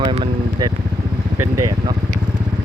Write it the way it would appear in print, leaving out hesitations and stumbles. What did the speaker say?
ไมมันแดดเป็นแดดเนาะ